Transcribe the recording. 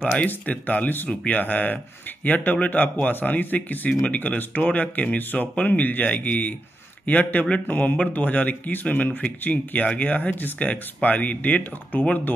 Price 43 रुपया है। यह टैबलेट आपको आसानी से किसी मेडिकल स्टोर या केमिस्ट शॉप पर मिल जाएगी। यह टैबलेट नवंबर 2021 में मैन्युफैक्चरिंग किया गया है, जिसका एक्सपायरी डेट अक्टूबर।